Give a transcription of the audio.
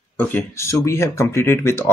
Okay, so we have completed with